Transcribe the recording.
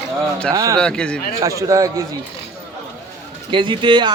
400 টাকা কেজি। 400 টাকা কেজি। কেজিতে।